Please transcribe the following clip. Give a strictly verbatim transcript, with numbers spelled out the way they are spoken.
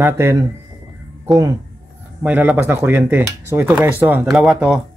Natin kung may lalabas na kuryente. So ito guys, to, dalawa to.